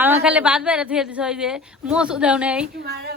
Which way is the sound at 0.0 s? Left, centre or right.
Centre.